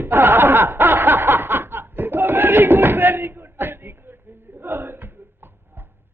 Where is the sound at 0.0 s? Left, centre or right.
Right.